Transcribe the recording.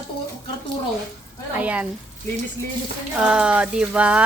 Karturo. Ayan. Linis-linis na niya. Oh, di ba?